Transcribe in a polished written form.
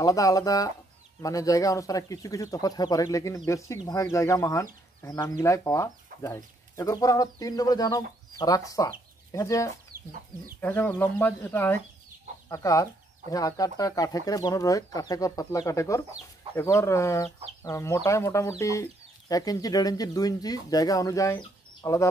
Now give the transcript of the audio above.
আলাদা আলাদা মানে জায়গা অনুসারে কিছু কিছু তফাৎ হয়ে পারে, লেকিন বেশিরভাগ জায়গা মাহান নামগিলাই পাওয়া যায়। এরপর আমরা 3 নম্বরে জানব রাকসা। यह যে লম্বা যেটা है আকার, यह আকারটা কাঠেকরে বনল রহে, কাঠেকর পাতলা কাঠেকর। এরপর মোটায় মোটামুটি 1 ইঞ্চি, 1.5 ইঞ্চি, 2 ইঞ্চি জায়গা অনুযায়ী আলাদা।